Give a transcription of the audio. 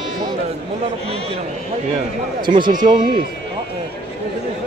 يا نتوما شريتوهم نيت؟